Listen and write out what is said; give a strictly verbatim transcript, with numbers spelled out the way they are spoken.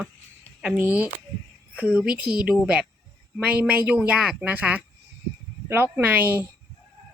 อันนี้ คือวิธีดูแบบไม่ไม่ยุ่งยากนะคะ ล็อกใน